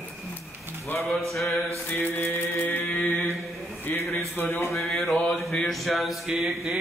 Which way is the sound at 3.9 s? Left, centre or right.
Left.